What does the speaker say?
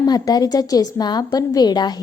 म्हातारीचा चष्मा पण वेडा आहे.